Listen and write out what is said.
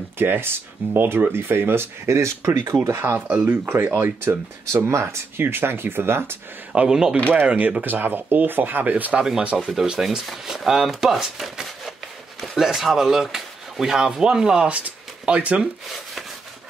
Guess, moderately famous, it is pretty cool to have a Loot Crate item. So Matt, huge thank you for that. I will not be wearing it because I have an awful habit of stabbing myself with those things. But let's have a look. We have one last item.